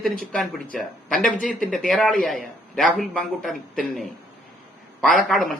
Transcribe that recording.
ചുക്കാൻ പിടിച്ച തന്റെ വിജയത്തിന്റെ തേരാളിയായ രാഹുൽ മാങ്കൂട്ടത്തിനെ പാലക്കാട്.